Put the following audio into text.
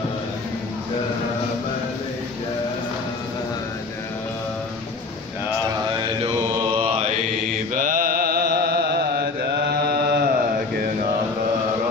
أنت ملجانا، نحن عبادك.